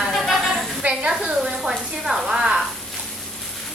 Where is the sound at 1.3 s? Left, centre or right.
Centre.